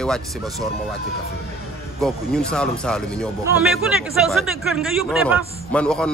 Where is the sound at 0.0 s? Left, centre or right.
Centre.